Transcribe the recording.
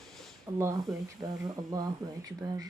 Allahu Ekber, Allahu Ekber.